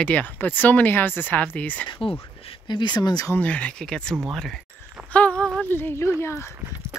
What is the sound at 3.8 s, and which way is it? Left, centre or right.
Speech, centre.